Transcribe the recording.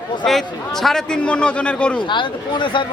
এই 3.5 মণ ওজনের গরু। 3.75।